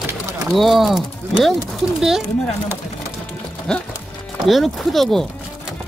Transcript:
우와, 얘는 큰데? 몇 마리 안 남았다. 에? 얘는 크다고.